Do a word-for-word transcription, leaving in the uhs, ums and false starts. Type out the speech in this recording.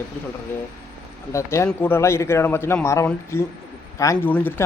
எப்படி சொல்கிறது, அந்த தேன் கூடெல்லாம் இருக்கிற இடம் பார்த்தீங்கன்னா மரம் வந்து தீ காஞ்சி விழுந்துருக்கு.